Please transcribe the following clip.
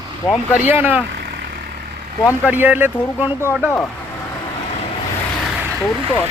કોમ કરીએ ને, કોમ કરીએ એટલે થોડું ઘણું તો અડે, થોડું તો.